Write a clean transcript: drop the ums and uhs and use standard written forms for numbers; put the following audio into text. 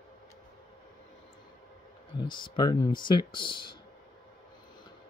Got a Spartan 6.